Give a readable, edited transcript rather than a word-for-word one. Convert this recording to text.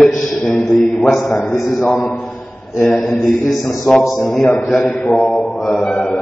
In the West Bank. This is in the eastern slopes near Jericho.